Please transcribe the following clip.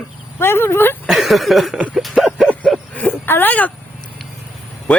ไม่พูด อะไรกับ